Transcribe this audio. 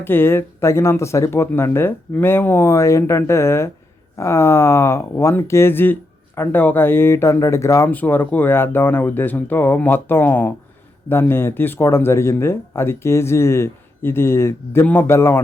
తగినంత సరిపోతుందండి. మేము ఏంటంటే 1 kg అంటే ఒక 800 గ్రామ్స్ వరకు వేద్దామనే ఉద్దేశంతో మొత్తం దాన్ని తీసుకోవడం జరిగింది. అది కేజీ ఇది దిమ్మ బెల్లం.